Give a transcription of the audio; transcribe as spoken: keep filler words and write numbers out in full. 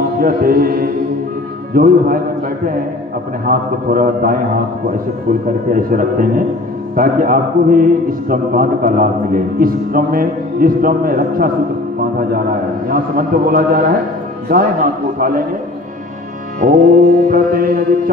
जो भी भाई बहन बैठे हैं अपने हाथ को थोड़ा दाएं हाथ को ऐसे खोल करके ऐसे रखेंगे ताकि आपको भी इस कर्मकांड का लाभ मिले। इस क्रम में जिस क्रम में रक्षा सूत्र बांधा जा रहा है, यहाँ से मंत्र बोला जा रहा है, दाएं हाथ को उठा लेंगे। ओम व्रतेन दीक्षा।